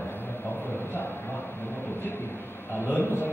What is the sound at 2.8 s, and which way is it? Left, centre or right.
Speech, left.